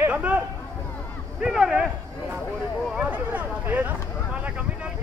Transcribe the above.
Μήνα ρε!